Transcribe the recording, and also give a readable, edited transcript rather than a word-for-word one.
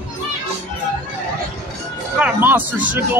What kind of monster shit going